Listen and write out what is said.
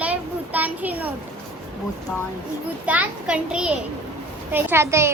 भूतानची note. Bhutan. Bhutan country आहे. त्याच्यात.